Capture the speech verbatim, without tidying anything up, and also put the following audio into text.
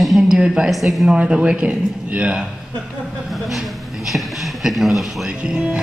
Hindu advice, ignore the wicked. Yeah. Ignore the flaky.